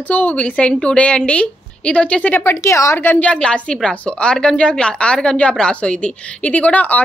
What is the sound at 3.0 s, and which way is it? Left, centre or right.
Speech, left.